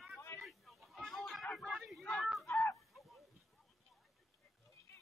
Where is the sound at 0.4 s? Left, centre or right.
Centre.